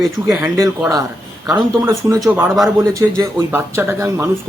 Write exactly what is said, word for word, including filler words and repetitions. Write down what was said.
বেচুকে handle করার। কারণ তোমরা শুনেছো বারবার বলেছে যে ওই বাচ্চাটাকে আমি মানুষ।